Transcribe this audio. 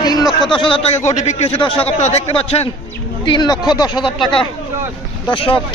3,10,000 টাকা গরুটি বিক্রি হচ্ছে। দর্শক, আপনারা দেখতে পাচ্ছেন 3,10,000 টাকা। দর্শক।